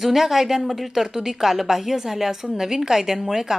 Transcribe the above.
जुन्या कायद्यांमधील तरतुदी कालबाह्य झाल्या असून नवीन कायद्यांमुळे.